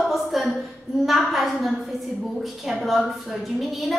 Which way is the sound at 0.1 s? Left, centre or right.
Centre.